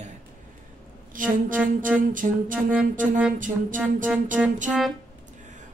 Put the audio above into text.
Chen chen chen chen chen chen chen chen chen chen chen.